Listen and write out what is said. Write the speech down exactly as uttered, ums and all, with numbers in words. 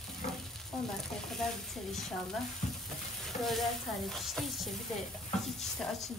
on dakikaya kadar biter inşallah. Dörder tane piştiği için bir de iki kişi de açınca.